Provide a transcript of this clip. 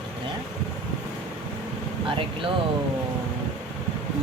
இருக்கிறேன். 1/2 கிலோ.